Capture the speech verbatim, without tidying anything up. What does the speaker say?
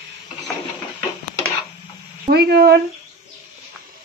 হৈ গ'ল।